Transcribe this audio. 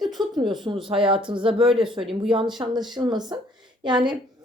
Tutmuyorsunuz hayatınıza, böyle söyleyeyim. Bu yanlış anlaşılmasın. Yani.